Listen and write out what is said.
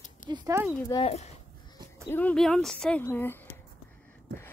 Just telling you that you're gonna be unsafe, man.